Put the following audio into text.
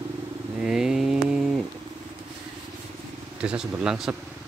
Ini Desa Sumberlangsep.